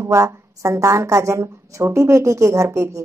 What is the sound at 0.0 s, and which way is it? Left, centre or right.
A woman's voice, right.